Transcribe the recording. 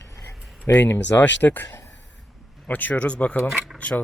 Beynimizi açtık. Açıyoruz bakalım.